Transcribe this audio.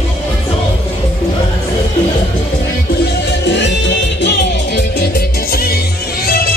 (no speech)